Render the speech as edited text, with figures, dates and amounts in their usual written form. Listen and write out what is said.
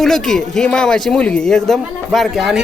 की ही मामाची मुलगी एकदम बारकी आणि.